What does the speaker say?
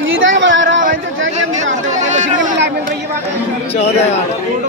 जीतेंगे बता रहा भाई, तो चाहिए हम सिंगल मिल रही है बात। 14।